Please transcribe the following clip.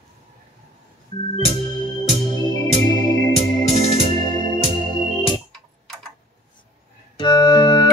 (no speech)